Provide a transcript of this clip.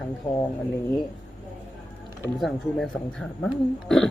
างทองอันนี้ ผมสั่งชูแมนสองถาดมั้ง